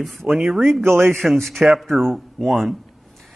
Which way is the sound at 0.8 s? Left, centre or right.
Right.